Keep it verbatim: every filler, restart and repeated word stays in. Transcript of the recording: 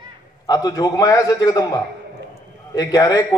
આ તો જોગમાયા છે જગદંબા, એ ક્યારેય.